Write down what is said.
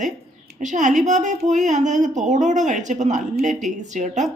പക്ഷേ അലിബാബയിൽ പോയി അത് തോടോടെ കഴിച്ചപ്പോൾ നല്ല ടേസ്റ്റ് കേട്ടോ.